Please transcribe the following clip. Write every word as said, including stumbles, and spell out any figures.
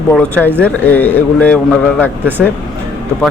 বড় সাইজের, এগুলো ওনারা রাখতেছে। তো।